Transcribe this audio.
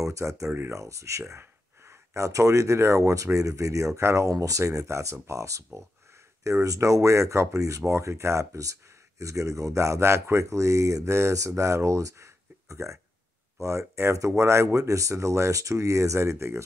It's at $30 a share. Now, Tony Dodaro once made a video kind of almost saying that that's impossible. There is no way a company's market cap is going to go down that quickly and this and that, all this. Okay. But after what I witnessed in the last 2 years, anything is